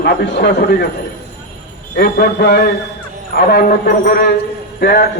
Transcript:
না বিশ্বাস উঠে গেছে। এই পর্যায়ে আবার নতুন করে ট্যাক্স।